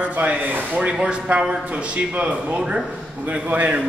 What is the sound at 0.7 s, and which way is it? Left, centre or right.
Speech, right.